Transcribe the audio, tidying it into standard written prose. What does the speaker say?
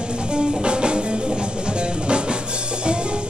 (no speech)